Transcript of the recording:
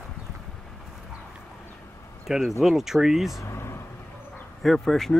Got his little trees, air freshener.